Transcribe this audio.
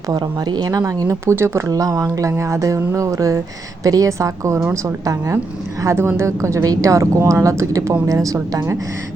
போகிற மாதிரி. ஏன்னா நாங்கள் இன்னும் பூஜை பொருள்லாம் வாங்கலைங்க. அது இன்னும் ஒரு பெரிய சாக்கு வரும்னு சொல்லிட்டாங்க. அது வந்து கொஞ்சம் வெயிட்டாக இருக்கும், அதனால் தூக்கிட்டு போக முடியாதுன்னு சொல்லிட்டாங்க.